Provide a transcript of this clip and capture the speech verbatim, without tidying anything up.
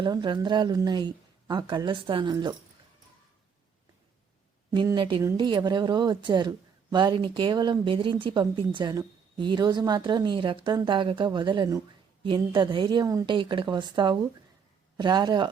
రంధ్రాలున్నాయి ఆ కళ్ళ స్థానంలో. నిన్నటి నుండి ఎవరెవరో వచ్చారు. వారిని కేవలం బెదిరించి పంపించాను. ఈరోజు మాత్రం నీ రక్తం తాగక వదలను. ఎంత ధైర్యం ఉంటే ఇక్కడికి వస్తావు? రారా.